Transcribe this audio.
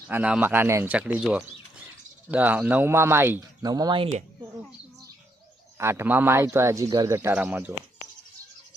અને અમારા નેનચકડી જો નવમાં આવી, નવમામાં આવી લે, આઠમામાં આવી તો હજી ઘર ગટારામાં જો.